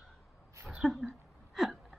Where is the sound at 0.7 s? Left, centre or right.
Centre.